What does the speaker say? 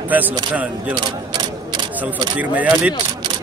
First Lieutenant General Salva Kiir Mayardit.